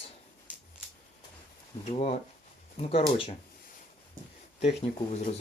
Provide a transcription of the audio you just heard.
Два. Ну, короче, техніку ви зрозуміли.